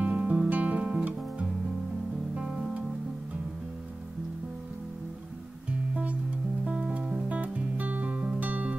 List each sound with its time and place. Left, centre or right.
0.0 s music: right
2.3 s music: centre
5.7 s music: right